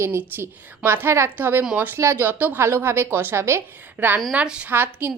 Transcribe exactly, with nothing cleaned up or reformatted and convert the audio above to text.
নিচ্ছি। মাথায় রাখতে হবে, মশলা যত ভালোভাবে কষাবে রান্নার স্বাদ কিন্তু।